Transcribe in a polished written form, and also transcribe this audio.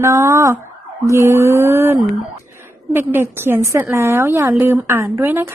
น ยืน เด็กๆเขียนเสร็จแล้วอย่าลืมอ่านด้วยนะคะ